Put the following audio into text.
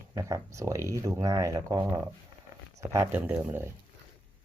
นะครับ สวยดูง่ายแล้วก็ สภาพเดิมๆเลย